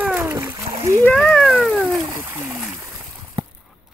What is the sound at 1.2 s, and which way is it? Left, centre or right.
Cat, centre.